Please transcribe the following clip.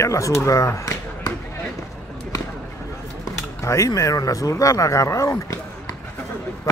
A la zurda. Ahí mero en la zurda la agarraron.